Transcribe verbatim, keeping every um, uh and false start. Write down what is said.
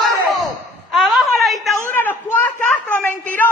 Abajo, abajo la dictadura, los Castro mentirosos.